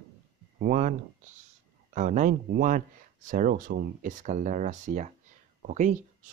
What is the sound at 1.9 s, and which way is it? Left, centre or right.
Speech, right.